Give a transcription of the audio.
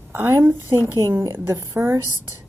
I'm thinking the first